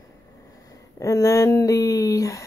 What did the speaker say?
And then the